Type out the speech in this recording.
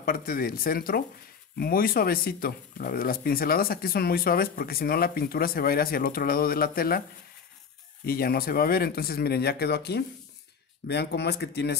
Parte del centro, muy suavecito. Las pinceladas aquí son muy suaves porque si no la pintura se va a ir hacia el otro lado de la tela y ya no se va a ver. Entonces miren, ya quedó aquí. Vean cómo es que tiene.